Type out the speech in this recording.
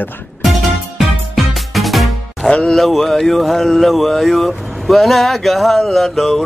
Halla waayo, halla waayo, wanaaga halla dhowr.